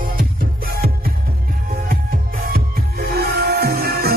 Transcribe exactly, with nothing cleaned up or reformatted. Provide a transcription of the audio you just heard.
(no speech)